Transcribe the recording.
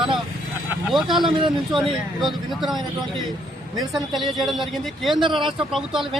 తన మోకాళ్ళ మీద నిల్చొని ఈరోజు వినూత్నమైనటువంటి నిరసన తెలియజేయడం జరిగింది. కేంద్ర రాష్ట్ర ప్రభుత్వాలు.